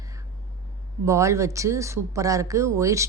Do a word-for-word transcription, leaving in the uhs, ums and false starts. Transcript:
பால் வச்சு சூப்பராக இருக்குது. ஒயிட்.